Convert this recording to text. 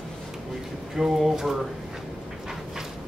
We could go over.